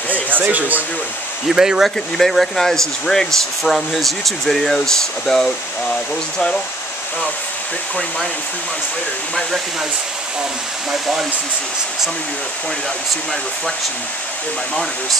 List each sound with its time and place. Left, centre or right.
0.1 s speech: right
1.5 s speech: centre
2.1 s speech: centre
10.9 s speech: centre